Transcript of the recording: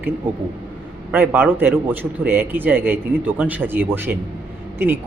অপু। প্রায় 12-13 বছর ধরে একই জায়গায় তিনি দোকান সাজিয়ে বসেন। তিনি।